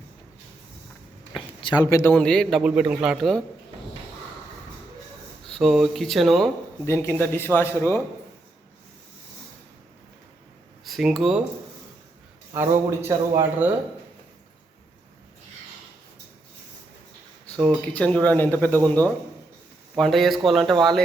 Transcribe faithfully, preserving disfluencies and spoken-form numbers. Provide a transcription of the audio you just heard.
చాలా పెద్దగా ఉంది double bedroom flat. So kitchen, దీని కింద dish washer, sink, RO కూడా ఇచ్చారు water. So kitchen చూడండి ఎంత పెద్దగా ఉందో. వంట చేసుకోవాలంటే వాళ్ళే.